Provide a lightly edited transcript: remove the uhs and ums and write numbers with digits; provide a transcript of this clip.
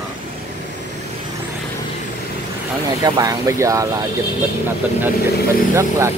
Đó nghe các bạn, bây giờ là dịch bệnh, là tình hình dịch bệnh rất là.